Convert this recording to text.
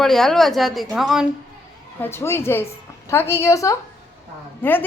વળી હાલવા જાતી હન, હવે સુઈ જઈશ. થાકી ગયો છો હે?